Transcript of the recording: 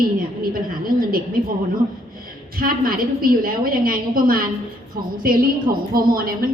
ปีเนี่ยมีปัญหาเรื่องเงินเด็กไม่พอเนาะ คาดหมายได้ทุกปีอยู่แล้วว่ายังไงงบประมาณของ ceiling ของพมเนี่ยมัน